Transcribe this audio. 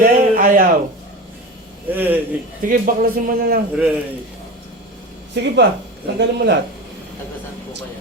Ayaw. Sige, baklasin mo na lang. Sige pa, tanggalin mo lahat. Tagasan po kaya?